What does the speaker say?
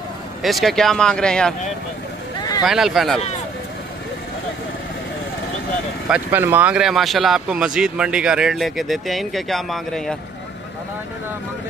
इसके क्या मांग रहे हैं यार? फाइनल फाइनल 55 मांग रहे हैं माशाल्लाह। आपको मजीद मंडी का रेट लेके देते हैं। इनके क्या मांग रहे हैं यार?